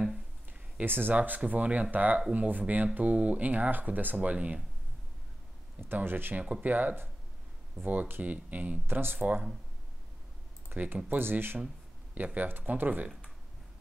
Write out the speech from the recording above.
Esses arcos que vão orientar o movimento em arco dessa bolinha. Então eu já tinha copiado, vou aqui em Transform, clico em Position e aperto Ctrl V.